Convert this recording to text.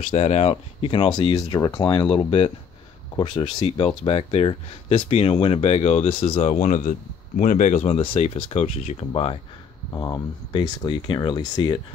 Push that out. You can also use it to recline a little bit. Of course, there's seat belts back there. This being a Winnebago, this is one of the Winnebago is one of the safest coaches you can buy. Basically, you can't really see it.